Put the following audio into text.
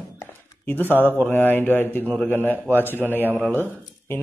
ഇത് സാധാ കുറഞ്ഞ 1000 രൂപ 1200 തന്നെ വാച്ചിൽ തന്നെ ക്യാമറകൾ. പിന്നെ.